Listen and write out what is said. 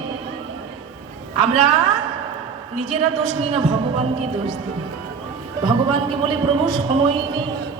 আমরা নিজেরা দোষ নিই না, ভগবানকে দোষ দিই। ভগবানকে বলে প্রভু সময় নেই।